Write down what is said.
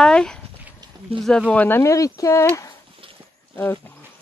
Nous avons un Américain.